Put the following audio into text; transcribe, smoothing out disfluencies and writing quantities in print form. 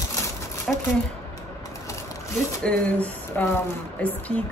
Okay, this is a speaker.